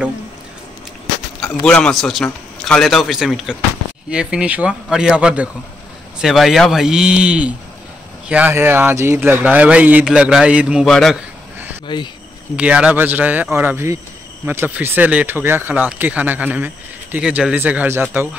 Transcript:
बुरा मत सोचना, खा लेता हूँ फिर से मीट करता हूँ। ये फिनिश हुआ। और यहाँ पर देखो सेवैया भाई, क्या है आज ईद लग रहा है भाई, ईद लग रहा है, ईद मुबारक भाई। 11 बज रहे हैं और अभी मतलब फिर से लेट हो गया रात के खाना खाने में। ठीक है, जल्दी से घर जाता हूँ।